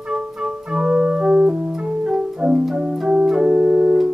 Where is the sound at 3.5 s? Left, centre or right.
Right.